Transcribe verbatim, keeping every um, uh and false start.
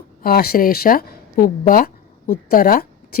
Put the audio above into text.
Ashlesha, Pubba, Uttara.